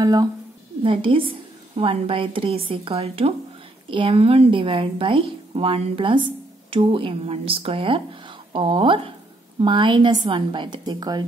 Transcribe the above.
That is 1 by 3 is equal to m1 divided by 1 plus 2m1 square or minus 1 by 3 equal.